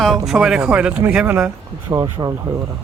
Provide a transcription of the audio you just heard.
সবাই খাওয়াইলে তুমি খাবে না? খুব সহজ সরল হয় ওরা।